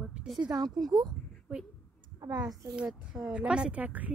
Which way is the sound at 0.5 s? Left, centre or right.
Right.